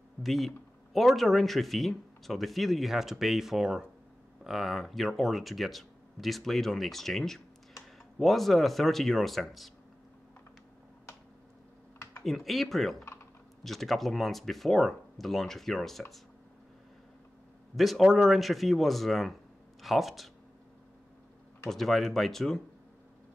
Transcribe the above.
The order entry fee, so the fee that you have to pay for your order to get displayed on the exchange, was 30 euro cents. In April, just a couple of months before the launch of Eurosets, this order entry fee was halved, was divided by 2.